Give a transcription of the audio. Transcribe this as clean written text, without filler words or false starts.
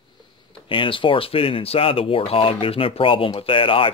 And as far as fitting inside the Warthog, there's no problem with that either.